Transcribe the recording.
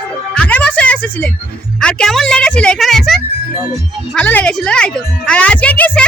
আগের বছর এসেছিলেন। আর কেমন লেগেছিল এখানে এসে? ভালো লেগেছিল, তাই তো? আর আজকে কি শেষ?